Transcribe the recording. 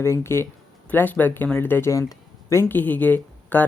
Venky. Flash ಬ್ಯಾಕ್ಗೆ ಮರಳಿದ ಜಯಂತ್. ವೆಂಕಿ ಹೀಗೆ.